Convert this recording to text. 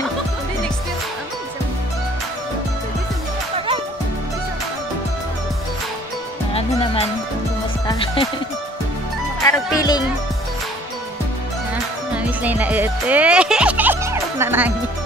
Hindi, next year. Ano, December. Ano naman, kumusta? Anong feeling? Ah, namiss na yung naete. Nanangis.